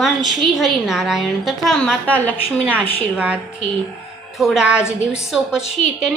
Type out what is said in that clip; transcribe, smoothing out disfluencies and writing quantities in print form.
ભગવાન શ્રી હરિનારાયણ તથા માતા લક્ષ્મીના આશીર્વાદથી થોડા જ દિવસો પછી તેની